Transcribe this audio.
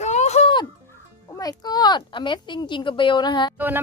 God Oh my God Amazing Jingle Bell นะคะโดน